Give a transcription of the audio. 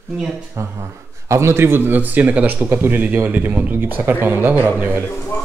Нет. Ага. А внутри вот стены, когда штукатурили, делали ремонт, тут гипсокартоном, да, выравнивали?